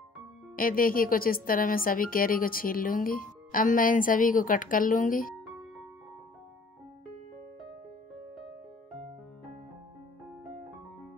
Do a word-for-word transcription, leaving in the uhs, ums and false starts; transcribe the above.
ये देखिए कुछ इस तरह मैं सभी कैरी को छील लूँगी। अब मैं इन सभी को कट कर लूँगी।